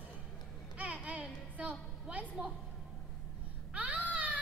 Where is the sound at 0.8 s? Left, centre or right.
Right.